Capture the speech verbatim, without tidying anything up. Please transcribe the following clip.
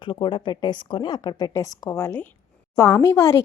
కూడా పెట్టేసుకొని అక్కడ పెట్టేసుకోవాలి. స్వామివారి.